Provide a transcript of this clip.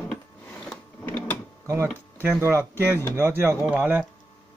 咁啊，聽到啦，驚完咗之後嘅話咧。